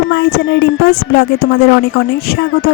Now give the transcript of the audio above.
My channel Rimpa's ব্লগে তোমাদের অনেক অনেক স্বাগত।